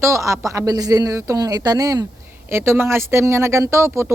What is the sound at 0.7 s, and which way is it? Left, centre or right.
Speech, right.